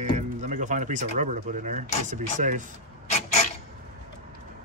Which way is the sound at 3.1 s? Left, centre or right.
Left.